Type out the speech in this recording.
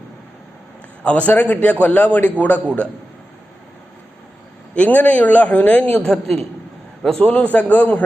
അവസരം കിട്ടിയാൽ കൊല്ലാൻ വേണ്ടി കൂടെ കൂടുക. ഇങ്ങനെയുള്ള ഹുനൈൻ യുദ്ധത്തിൽ റസൂലും സംഘവും.